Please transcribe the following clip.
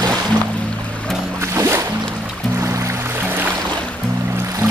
(no speech)